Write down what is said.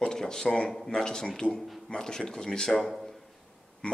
Odkiaľ som, na čo som tu, má to všetko zmysel?